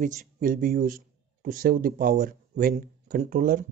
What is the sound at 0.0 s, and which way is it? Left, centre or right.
A man's voice, right.